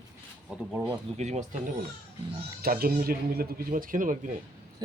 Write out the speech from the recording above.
অত বড় মাছ 2 কেজি মাছ তো আর নেবো না। চারজন মিলে মিলে 2 কেজি মাছ খেয়ে নেবো একদিনে।